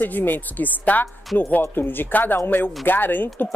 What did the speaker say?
Procedimentos que está no rótulo de cada uma, eu garanto.